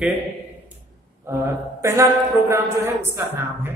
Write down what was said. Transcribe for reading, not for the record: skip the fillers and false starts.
पहला प्रोग्राम जो है उसका नाम है।